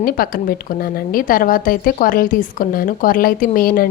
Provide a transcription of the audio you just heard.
పక్కన పెట్టుకున్నానండి. తర్వాత అయితే కొర్రలు తీసుకున్నాను. కొర్రలు అయితే మెయిన్.